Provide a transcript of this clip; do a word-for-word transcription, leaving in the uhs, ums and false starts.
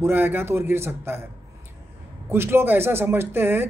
बुरा आएगा तो और गिर सकता है। कुछ लोग ऐसा समझते हैं।